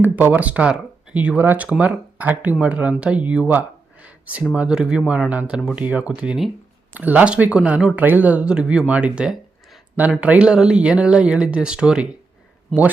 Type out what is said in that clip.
Power star Yuvraj Kumar acting ಮಾಡಿರೋಂಥ ಯುವ ಸಿನಿಮಾದು review ಮಾಡೋಣ ಅಂತ ಅಂದ್ಬಿಟ್ಟು ಈಗ ಕೂತಿದ್ದೀನಿ. ಲಾಸ್ಟ್ ವೀಕು ನಾನು ಟ್ರೈಲರ್ದು ರಿವ್ಯೂ ಮಾಡಿದ್ದೆ. ನಾನು ಟ್ರೈಲರಲ್ಲಿ ಏನೆಲ್ಲ ಹೇಳಿದ್ದೆ ಸ್ಟೋರಿ. ಮೋಸ್ಟ್.